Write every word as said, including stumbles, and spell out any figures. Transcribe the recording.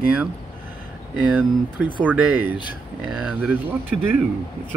Again in three, four days, and there is a lot to do. It's